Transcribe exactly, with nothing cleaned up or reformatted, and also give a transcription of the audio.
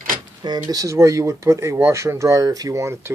And this is where you would put a washer and dryer if you wanted to.